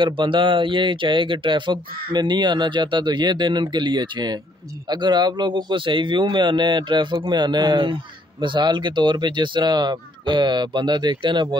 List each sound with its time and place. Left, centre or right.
0.0 s a man's voice: right